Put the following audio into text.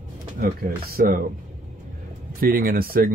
Okay, so feeding in a signal.